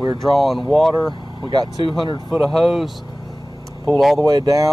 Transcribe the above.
We're drawing water. We got 200 foot of hose pulled all the way down.